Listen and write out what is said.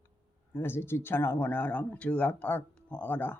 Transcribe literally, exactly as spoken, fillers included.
그래서 지천하고 나라면 저가 딱 알아.